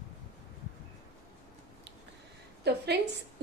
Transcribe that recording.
तो फ्रेंड्स,